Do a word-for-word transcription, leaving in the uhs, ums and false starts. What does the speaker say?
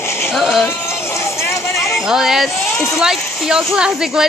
Uh-oh. Oh, that's it's like your classic one.